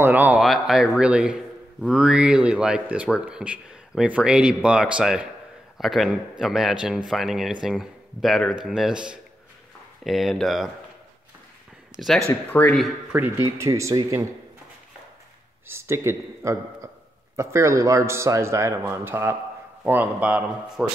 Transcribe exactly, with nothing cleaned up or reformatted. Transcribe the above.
In all, I, I really, really like this workbench. I mean, for eighty bucks, I, I couldn't imagine finding anything better than this. And uh, it's actually pretty, pretty deep too, so you can stick it a, a fairly large sized item on top or on the bottom for